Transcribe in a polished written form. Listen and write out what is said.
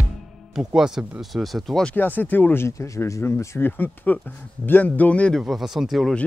Pourquoi cet ouvrage qui est assez théologique? Je me suis un peu bien donné de façon théologique.